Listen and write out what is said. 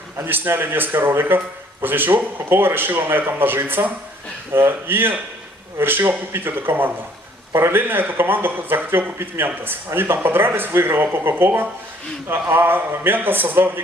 Они сняли несколько роликов, после чего Coca-Cola решила на этом нажиться и решила купить эту команду. Параллельно эту команду захотел купить Ментос. Они там подрались, выиграла Coca-Cola, а Ментос создал.